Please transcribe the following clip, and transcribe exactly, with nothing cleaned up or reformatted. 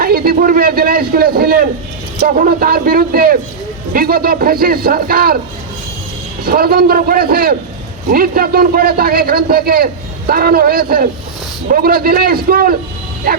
ইতিপূর্বে জেলা স্কুলে ছিলেন, তখনও তার বিরুদ্ধে বিগত ফ্যাসিস্ট সরকার ষড়যন্ত্র করেছে, নির্যাতন করে তাকে এখান থেকে তাড়ানো হয়েছে। বগুড়া জেলা স্কুল।